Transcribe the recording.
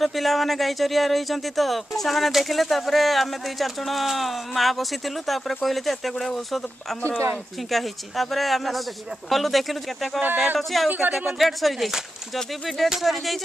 ପିଲାମାନେ ଗାଈ ଚରିଆ ରହିଛନ୍ତି ତ ସେମାନେ ଦେଖିଲେ। ତାପରେ ଆମେ 2-4 ଜଣ ମା ବସିଥିଲୁ। ତାପରେ କହିଲେ ଯେ ଏତେ ଗୁଡ଼େ ଔଷଧ ଆମର ଫିଙ୍କା ହେଇଛି। ତାପରେ ଆମେ ଗଲୁ, ଦେଖିଲୁ କେତେକ ଡେଟ୍ ଅଛି ଆଉ କେତେକ ଡେଟ୍ ସରିଯାଇଛି। ଯଦି ବି ଡେଟ୍ ସରିଯାଇଛି।